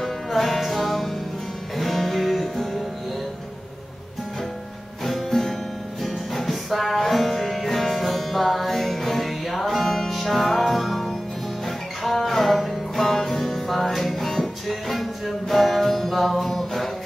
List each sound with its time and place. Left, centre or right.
0.0 s music: centre
5.0 s music: centre